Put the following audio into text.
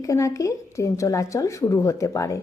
নাকি ট্রেন চলাচল শুরু হতে পারে।